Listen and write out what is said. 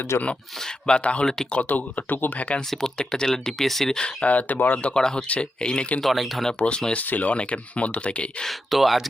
জন্য, বা তাহলে ঠিক কতটুকু ভ্যাকান্সি প্রত্যেকটা জেলার ডিপিএসসির তে বরাদ্দ করা হচ্ছে, এই নিয়ে কিন্তু অনেক ধরনের প্রশ্ন এসেছিলো অনেকের মধ্য থেকেই। তো আজ।